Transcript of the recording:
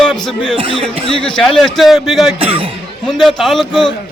ಈಗ ಶಾಲೆ ಅಷ್ಟೇ ಬೀಗ ಹಾಕಿ ಮುಂದೆ ತಾಲೂಕು.